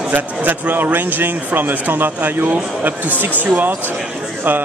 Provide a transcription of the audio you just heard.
That are ranging from a standard I/O up to 6 UART.